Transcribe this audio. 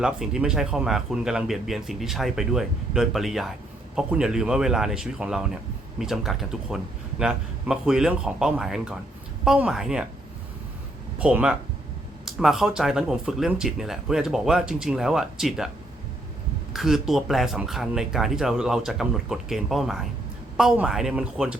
รับสิ่งที่ไม่ใช่เข้ามา คุณกำลังเบียดเบียนสิ่งที่ใช่ไปด้วย โดยปริยาย เพราะคุณอย่าลืมว่าเวลาในชีวิตของเราเนี่ยมีจำกัดกันทุกคนนะมาคุยเรื่องของเป้าหมายกันก่อน เป้าหมายเนี่ย ผมอะ มาเข้าใจตอนที่ผมฝึกเรื่องจิตเนี่ยแหละผมอยากจะบอกว่าจริง ๆ แล้วอะจิตอะ คือตัวแปรสำคัญในการที่เราจะกำหนดกฎเกณฑ์เป้าหมาย เป้าหมายเนี่ยมันควรจะ